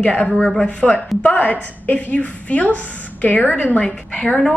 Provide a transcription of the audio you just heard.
get everywhere by foot. But if you feel scared and like paranoid,